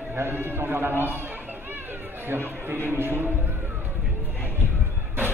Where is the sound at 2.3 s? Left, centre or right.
Right.